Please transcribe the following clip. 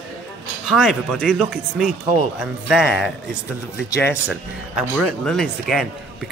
Hi everybody, look, it's me, Paul, and there is the lovely Jason, and we're at Lily's again.